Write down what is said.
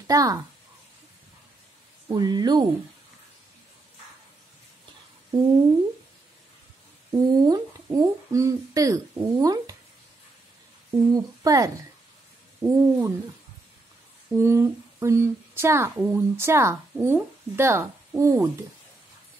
उल्टा, उल्लू। ऊ, ऊंट, ऊंट, ऊंट, ऊपर, ऊन, ऊंचा, ऊंचा, ऊद, ऊद।